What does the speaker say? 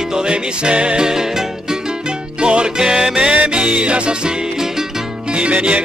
De mi ser, porque me miras así y me niegas.